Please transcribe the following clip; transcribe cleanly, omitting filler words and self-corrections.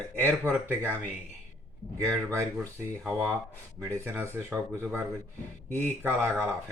এরপরের থেকে আমি গ্যাস বাইর করছি, হাওয়া, মেডিসিন আছে, সব কিছু বার করছি, কি কালা কালা।